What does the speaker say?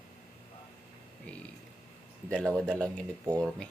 Eh, dalawa-dalang uniforme.